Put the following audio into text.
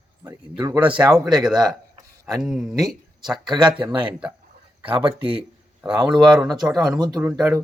మరి ఇంద్రుడు కూడా సేవకుడే కదా. అన్నీ చక్కగా తిన్నాయంట. కాబట్టి రాములు వారు ఉన్న చోట హనుమంతుడు ఉంటాడు.